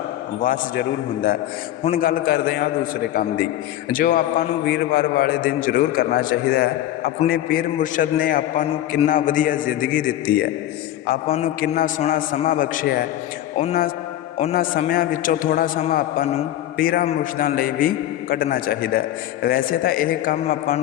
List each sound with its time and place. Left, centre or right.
0.4 s a man's voice: left
3.9 s a man's voice: left
11.6 s a man's voice: left